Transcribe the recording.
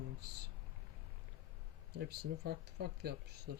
Hepsini farklı farklı yapmışlar.